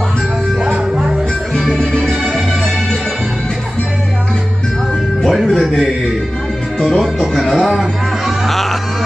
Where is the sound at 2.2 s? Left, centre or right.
Centre.